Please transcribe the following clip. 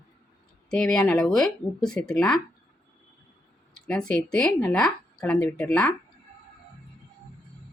தேவையான அளவு உப்பு சேர்த்துக்கலாம். எல்லாம் சேர்த்து நல்லா கலந்து விட்டுடலாம்.